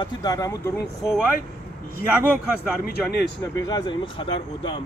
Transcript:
Дар ҳаму дурун ховай, ягон кас дар миҷа нест, ина беғайр аз ин қадар одам.